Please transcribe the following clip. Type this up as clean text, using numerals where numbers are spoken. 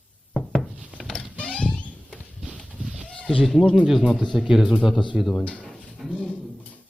Скажіть, можна дізнатися, який результат освідувань?